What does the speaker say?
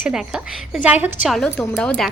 দেখো। তো যাই হোক, চলো তোমরাও দেখো।